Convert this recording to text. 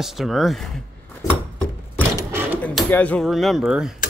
Customer, and you guys will remember,